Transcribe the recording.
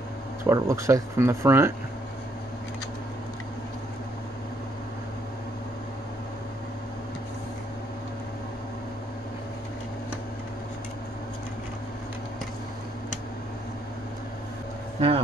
That's what it looks like from the front. Now,